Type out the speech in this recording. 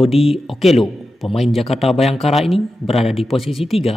Odi Okello, pemain Jakarta Bayangkara ini berada di posisi 3